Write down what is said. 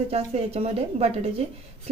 असं याच्यामध्ये बटाट्याचे.